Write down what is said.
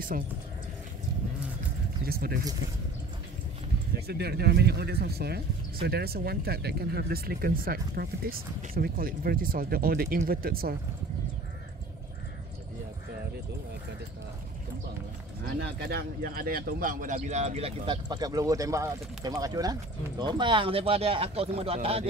Soil. Just for the root crop. So there are many orders of soil. So there is a one type that can have the slickensides properties. So we call it vertisol, or the inverted soil. Jadi akar dia tu, akar dia tak kembang lah. Mana kadang yang ada yang tumbang pun dah bila kita pakai blower tembak tembak racun kan. Tumbang daripada akar semua duduk atas.